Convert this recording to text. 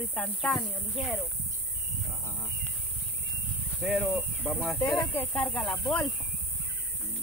Instantáneo, ligero. Ajá. Pero vamos a esperar. Usted es el que carga la bolsa.